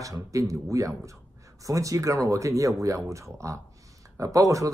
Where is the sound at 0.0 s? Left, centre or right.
Right.